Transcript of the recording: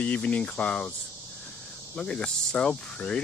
Evening clouds. Look at this, so pretty.